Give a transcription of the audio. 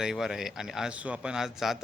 रविवार आहे आणि आज सो आपण आज जात.